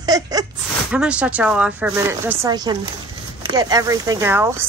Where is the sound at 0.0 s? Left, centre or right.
Centre.